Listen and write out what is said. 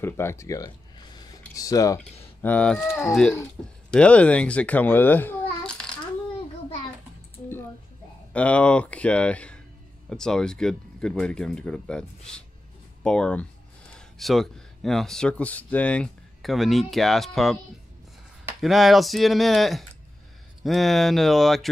Put it back together. So the other things that come with it. I'm gonna go back and go to bed. Okay, that's always good way to get them to go to bed. Just bore them. So, you know, circle thing, kind of a neat gas pump. Good night. I'll see you in a minute. And an electric.